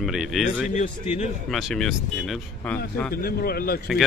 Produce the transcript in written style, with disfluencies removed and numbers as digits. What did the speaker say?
مريفيزي. ماشي 160,000. ماشي 160,000. نعطيك ال numéro على.